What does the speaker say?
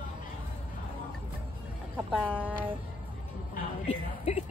เข้าไป